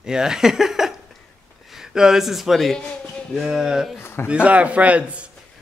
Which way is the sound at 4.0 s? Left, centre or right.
Left.